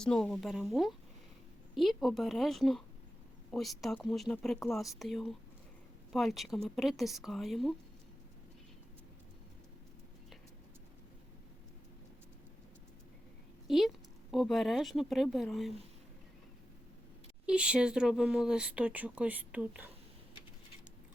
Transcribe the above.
Знову беремо і обережно ось так можна прикласти його. Пальчиками притискаємо. І обережно прибираємо. І ще зробимо листочок ось тут.